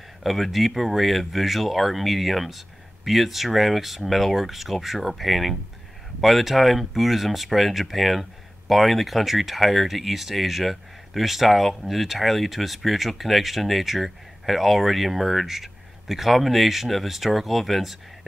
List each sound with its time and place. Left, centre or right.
0.2 s speech: centre